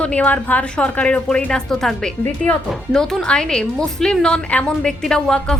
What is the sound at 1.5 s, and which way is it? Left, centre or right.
A woman's voice, centre.